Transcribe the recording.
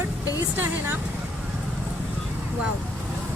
Taste आहे ना, wow.